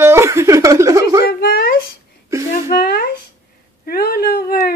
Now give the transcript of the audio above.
Shabash, shabash, roll over.